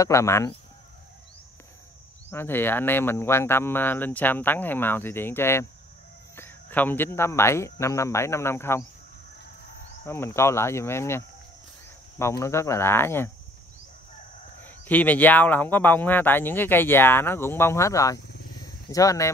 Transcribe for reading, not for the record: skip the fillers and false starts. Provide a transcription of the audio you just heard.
Rất là mạnh. Đó, thì anh em mình quan tâm linh sam tấn hay màu thì điện cho em 0987 557 550. Đó, mình coi lại giùm em nha. Bông nó rất là đã nha. Khi mà giao là không có bông ha, tại những cái cây già nó cũng bông hết rồi. Số anh em.